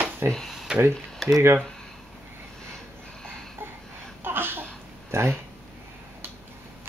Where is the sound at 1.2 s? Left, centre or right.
Centre.